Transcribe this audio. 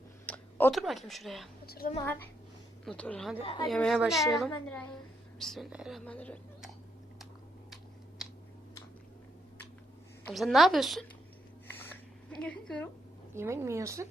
Otur bakayım şuraya. Oturdum abi. Otur hadi, yemeğe başlayalım. Bismillahirrahmanirrahim. Bismillahirrahmanirrahim. Oğlum sen ne yapıyorsun? Yapıyorum. Yemek mi yiyorsun?